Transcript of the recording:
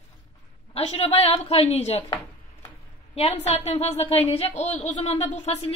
Aşure bayağı bir kaynayacak. Yarım saatten fazla kaynayacak. O zaman da bu fasulye.